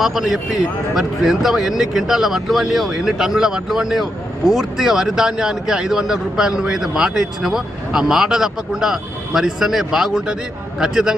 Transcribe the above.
క్షమాపణ చెప్పి మరి ఎన్ని క్వింటాల వడ్లు వండియో, ఎన్ని టన్నుల వడ్లు వండియో పూర్తిగా వరి ధాన్యానికి 500 రూపాయలు నువ్వైతే మాట ఇచ్చినావో ఆ మాట తప్పకుండా మరి ఇస్తేనే బాగుంటుంది. ఖచ్చితంగా.